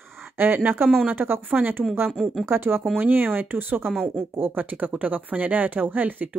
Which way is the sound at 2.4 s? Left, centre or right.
Right.